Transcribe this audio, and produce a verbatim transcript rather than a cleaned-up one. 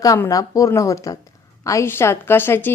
कामना पूर्ण होतात. आयुष्यात कशाची.